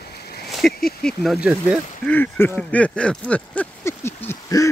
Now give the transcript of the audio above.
Not just there.